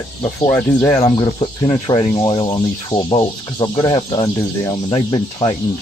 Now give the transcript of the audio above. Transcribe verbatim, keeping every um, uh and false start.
Before I do that, I'm gonna put penetrating oil on these four bolts because I'm gonna have to undo them, and they've been tightened.